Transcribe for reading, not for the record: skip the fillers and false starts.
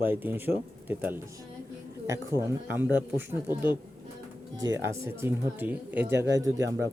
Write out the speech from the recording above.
By 343। এখন আমরা প্রশ্নবোধক যে আছে চিহ্নটি, এ জায়গায় যদি আমরা